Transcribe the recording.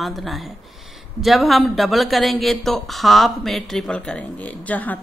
बांधना है। जब हम डबल करेंगे तो हाफ में ट्रिपल करेंगे जहां।